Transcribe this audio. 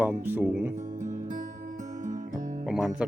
ความสูง ครับประมาณสัก